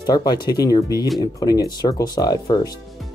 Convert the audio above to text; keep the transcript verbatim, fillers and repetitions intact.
Start by taking your bead and putting it circle side first.